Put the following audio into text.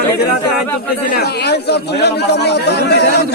নিজের হাতে আইন তুলতেছি না।